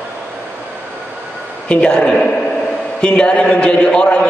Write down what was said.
Hindari. Hindari menjadi orang